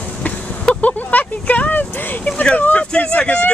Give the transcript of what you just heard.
Oh my god! You got 15 seconds to get.